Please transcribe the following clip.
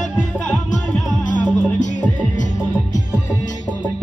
पिता माया गोलकी रे गोलकी रे गोलकी।